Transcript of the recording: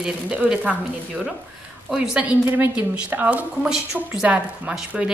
Öyle tahmin ediyorum. O yüzden indirime girmişti. Aldım. Kumaşı çok güzel bir kumaş. Böyle.